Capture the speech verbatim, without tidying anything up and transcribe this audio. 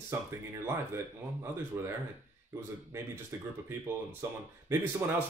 Something in your life that, well, others were there. It was a, maybe just a group of people and someone, maybe someone else.